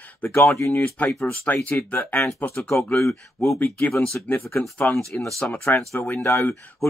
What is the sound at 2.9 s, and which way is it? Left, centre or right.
Speech, left.